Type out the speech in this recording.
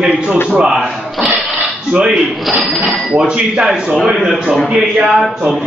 可以做出来，所以我去带所谓的总电压、总。